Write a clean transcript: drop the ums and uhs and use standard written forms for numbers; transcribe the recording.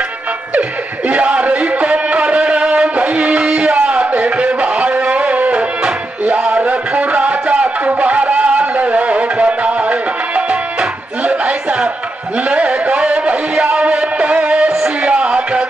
यार को मरण भैया ने निभायो, यार को राजा तुम्हारा लयो बनाए। ले भाई साहब। ले गो भैया वो तो सियान।